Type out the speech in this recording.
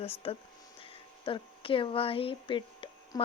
असतात. तर केव्हाही पीठ.